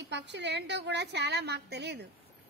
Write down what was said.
ఈ పక్షులు ఏంటో కూడా చాలా మాకు తెలియదు.